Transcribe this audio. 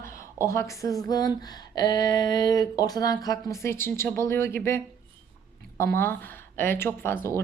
O haksızlığın ortadan kalkması için çabalıyor gibi. Ama çok fazla.